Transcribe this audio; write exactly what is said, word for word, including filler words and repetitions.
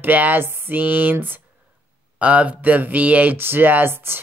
Best scenes of the V H S.